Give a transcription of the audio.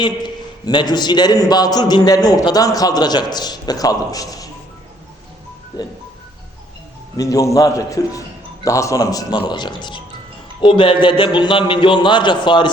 Mecusilerin batıl dinlerini ortadan kaldıracaktır ve kaldırmıştır. Yani milyonlarca Kürt daha sonra Müslüman olacaktır. O beldede bulunan milyonlarca Faris.